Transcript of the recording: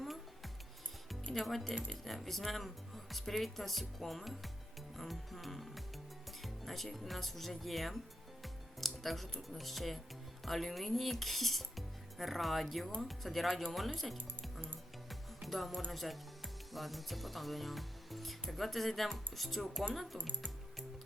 І давайте візьмемо привіт насекомых. Угу. Значить, у нас вже є. Так що тут у нас ще алюміній якийсь. Радіо. Кстати, радіо можна взяти? А ну. Да, можна взяти. Ладно, це потім до нього. Так, давайте зайдемо в цю комнату.